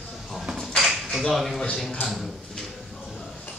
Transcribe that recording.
好，不知道你有没有先看过？